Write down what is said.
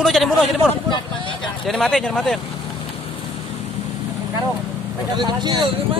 Bunuh, jadi bunuh, jadi bunuh. Jadi mati, jadi mati. Kecil ini mah.